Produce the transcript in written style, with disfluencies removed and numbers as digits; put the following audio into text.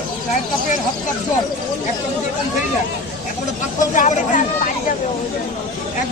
চায়ের কাপের half cup জল, এক চামচের কম ফেলে যায়, একেবারে পাতলা করে। বাড়ি যাবে।